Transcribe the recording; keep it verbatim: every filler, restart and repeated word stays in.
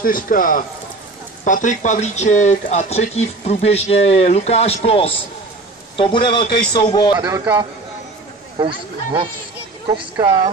Čtyřka Patrik Pavlíček a třetí v průběžně je Lukáš Plos. To bude velký souboj. Adelka Hoskovská.